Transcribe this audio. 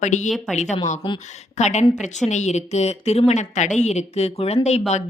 அப்படியே பலிதமாகும். கடன் பிரச்சனை இருக்கு, திருமண தடை இருக்கு, குழந்தை பாக்கியம்.